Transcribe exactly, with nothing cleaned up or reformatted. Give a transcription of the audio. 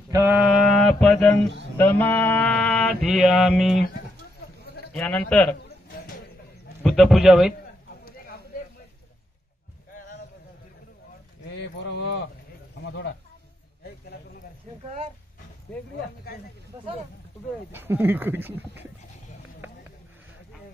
सिक्खापदं समाधियामि. यानंतर बुद्धपूजा होईल. ए पोरं, थांबा थोडा.